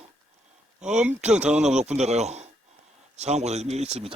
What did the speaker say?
엄청 다낭나무 높은 데가요. 상황버섯이 있습니다.